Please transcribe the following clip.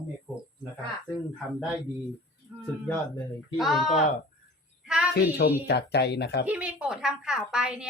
เมโกะนะครับ ค่ะ ซึ่งทำได้ดีสุดยอดเลย พี่เองก็ ถ้า ชื่นชมจากใจนะครับ ที่เมโกะทำข่าวไปเนี่ย